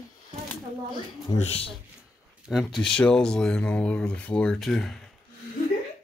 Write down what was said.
There's empty shells laying all over the floor too.